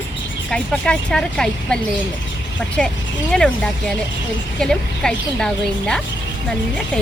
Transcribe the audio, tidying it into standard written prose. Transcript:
കയ്പ്പക്ക അച്ചാർ കയ്പല്ലേ എന്ന്. പക്ഷേ ഇങ്ങനെ ഉണ്ടാക്കിയാൽ ഒരിക്കലും കയ്പുണ്ടാവുകയില്ല, നല്ല.